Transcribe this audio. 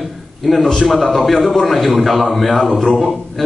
Είναι νοσήματα τα οποία δεν μπορούν να γίνουν καλά με άλλο τρόπο.